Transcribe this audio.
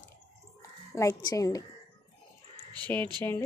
Like చేయండి, share చేయండి.